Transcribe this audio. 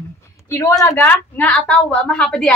ꯏꯔꯣꯜꯂꯒ ꯉꯥ ꯑꯇꯥꯎꯕ ꯑꯃ ꯍꯥꯞꯄꯗꯤ।